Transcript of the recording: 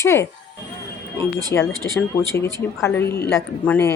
এই যে শিয়ালদা স্টেশন পৌঁছে গেছি, ভালোই মানে।